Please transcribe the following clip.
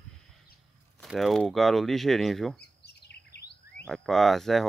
Esse é o galo ligeirinho, viu? Vai pra Zé.